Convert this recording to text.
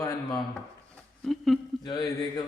And mom. Jo എഴുതിയേക്കുന്നത്.